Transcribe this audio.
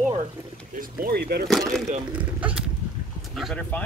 More. There's more. You better find them. You better find.